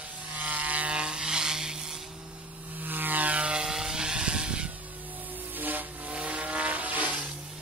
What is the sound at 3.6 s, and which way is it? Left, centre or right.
Vehicle, centre.